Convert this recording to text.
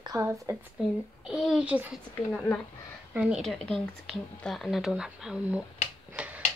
Because it's been ages since I've been at night. I need to do it again because it came with that and I don't have my remote.